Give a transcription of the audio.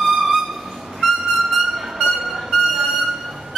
(no speech)